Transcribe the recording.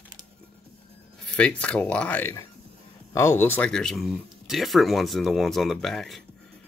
Fates Collide. Oh, looks like there's different ones than the ones on the back.